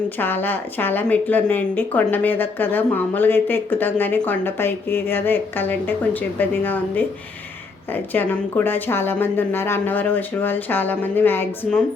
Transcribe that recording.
చాలా చాలా మెట్లు ఉన్నాయండి. కొండ మీద కదా, మామూలుగా అయితే ఎక్కుతాం కానీ కొండపైకి కదా ఎక్కాలంటే కొంచెం ఇబ్బందిగా ఉంది. జనం కూడా చాలామంది ఉన్నారు. అన్నవరం వచ్చిన వాళ్ళు చాలామంది మ్యాక్సిమం.